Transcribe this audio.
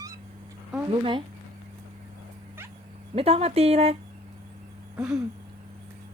รู้ไหม ไม่ต้องมาตีเลย